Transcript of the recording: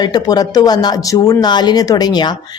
പുറത്തുവന്ന ജൂൺ 4-ന് തുടങ്ങിയ.